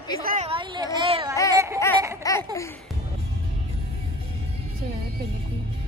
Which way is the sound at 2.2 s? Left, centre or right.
Centre.